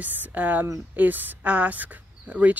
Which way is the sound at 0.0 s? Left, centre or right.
Right.